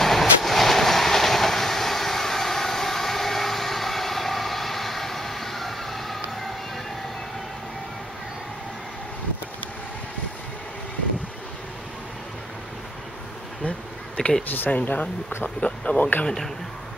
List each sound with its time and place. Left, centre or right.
0.0 s train: centre
13.7 s bee: left
14.7 s speech: left
16.0 s speech: left